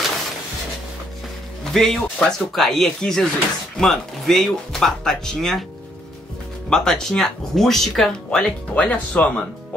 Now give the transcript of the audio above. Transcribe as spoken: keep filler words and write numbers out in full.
Veio... Quase que eu caí aqui, Jesus. Mano, veio batatinha. Batatinha rústica. Olha, olha só, mano.